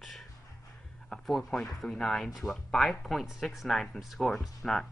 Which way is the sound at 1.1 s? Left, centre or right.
Centre.